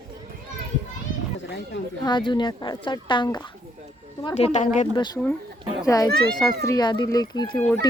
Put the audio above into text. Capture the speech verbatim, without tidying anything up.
हा जुन्या काळचा टांगा, जे टांग्यात बसून जायचे सासरी आधी लेकीची ओटी.